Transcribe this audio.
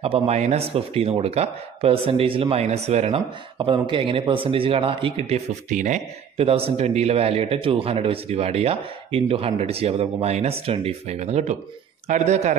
അപ്പോൾ -50 എന്ന് കൊടുക്കുക. പെർസെൻറ്റേജിൽ മൈനസ് വരണം. അപ്പോൾ നമുക്ക് എങ്ങനെ പെർസെൻറ്റേജ് കാണാം? ഈ കിട്ടിയ 15-നെ 2020-ലെ വാല്യൂ ആയിട്ട് 200 വെച്ച് ഡിവൈഡ് ചെയ്യുക, ഇൻറ്റു 100 ചെയ്യുക. അപ്പോൾ നമുക്ക് -25 എന്ന് കിട്ടും. അടുത്ത.